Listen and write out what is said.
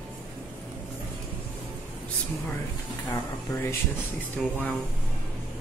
Smart Car Operation System 1.